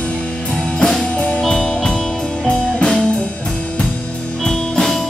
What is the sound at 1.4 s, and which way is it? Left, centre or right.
Music, centre.